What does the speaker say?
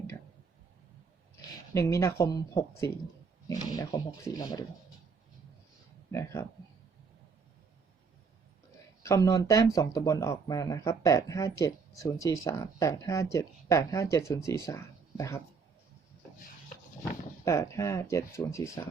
ครับ1 มีนาคม 64 1 มีนาคม 64 เรามาดูนะครับคำนวณแต้ม2ตัวบนออกมานะครับ 857 043 857 857 043 นะครับ 857043